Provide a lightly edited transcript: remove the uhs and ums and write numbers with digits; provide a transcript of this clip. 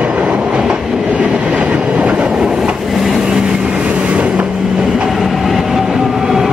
(no speech)